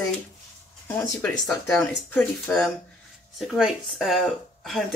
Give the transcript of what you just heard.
Once you've got it stuck down, it's pretty firm. It's a great home